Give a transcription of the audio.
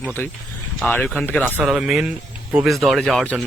মতোই। আর ওখান থেকে রাস্তা হবে মেন প্রবেশ দ্বারে যাওয়ার জন্য।